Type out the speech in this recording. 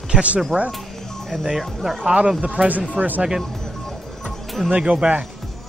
Catch their breath, and they're out of the present for a second, and they go back.